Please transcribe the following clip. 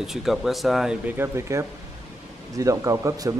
Truy cập website www.didongcaocap.